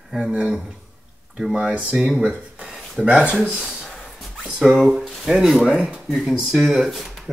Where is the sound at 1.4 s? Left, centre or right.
Centre.